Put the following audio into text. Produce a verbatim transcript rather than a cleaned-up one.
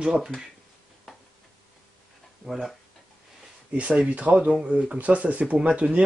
Bougera plus. Voilà. Et ça évitera, donc, euh, comme ça, ça c'est pour maintenir.